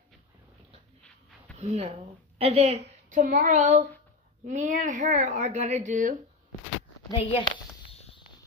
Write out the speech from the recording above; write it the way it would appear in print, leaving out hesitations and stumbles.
No. And then tomorrow, me and her are gonna do the yes.